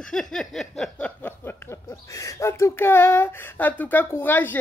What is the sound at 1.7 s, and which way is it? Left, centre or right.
Speech, left.